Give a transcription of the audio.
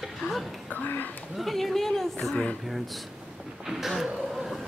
Look, Cora. Look at your nanas. The grandparents.